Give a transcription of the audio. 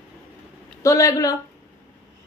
তোলো এগুলো।